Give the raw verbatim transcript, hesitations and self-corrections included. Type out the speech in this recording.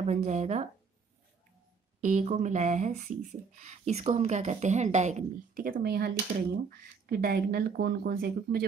बन जाएगा, ए को मिलाया है सी से, इसको हम क्या कहते हैं, डायगनल। ठीक है, तो मैं यहाँ लिख रही हूँ कि डायगनल कौन कौन से, क्योंकि मुझे।